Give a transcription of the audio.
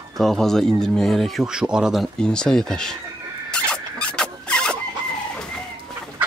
Daha fazla indirmeye gerek yok. Şu aradan inse yeter.